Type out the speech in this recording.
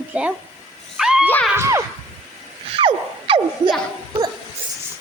แล้ว อย่า อย่า